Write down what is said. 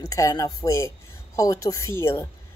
Kind of way, how to feel.